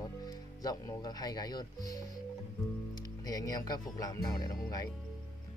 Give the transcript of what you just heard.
Giọng nó hay gáy hơn. Thì anh em khắc phục làm nào để nó không gáy?